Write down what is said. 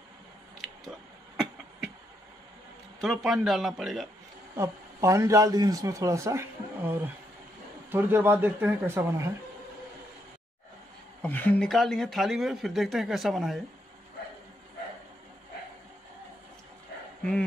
तो थोड़ा पानी डालना पड़ेगा। अब पानी डाल दीजिए इसमें थोड़ा सा, और थोड़ी देर बाद देखते हैं कैसा बना है। अब निकाल लिए थाली में, फिर देखते हैं कैसा बना है।